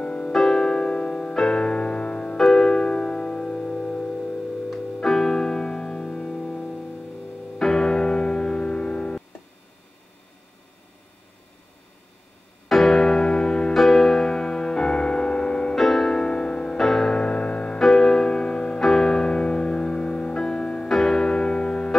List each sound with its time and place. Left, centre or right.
0.0 s music: left
0.3 s music: centre; by 1.3 s left
1.3 s music: centre
2.3 s music: centre
12.6 s music: centre; by 13.7 s left
13.7 s music: centre; by 15.7 s left
15.7 s music: centre
16.2 s music: left
16.7 s music: centre
17.2 s music: left
17.7 s music: centre
20.9 s music: centre